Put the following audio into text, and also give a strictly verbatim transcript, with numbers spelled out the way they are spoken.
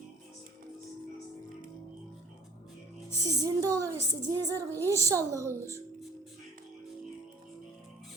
Sizin de olur, istediğiniz araba inşallah olur.